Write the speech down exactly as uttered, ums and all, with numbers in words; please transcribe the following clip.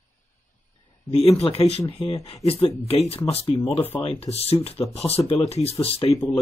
The implication here is that gait must be modified to suit the possibilities for stable